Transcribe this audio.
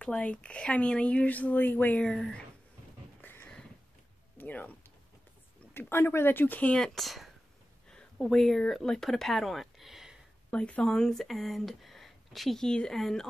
Like, I mean, I usually wear, you know, underwear that you can't wear, like, put a pad on. Like thongs and cheekies and